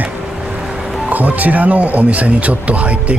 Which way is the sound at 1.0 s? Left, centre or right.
Right.